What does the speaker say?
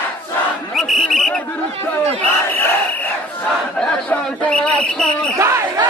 নাসিরকে বিরুদ্ধে action to action.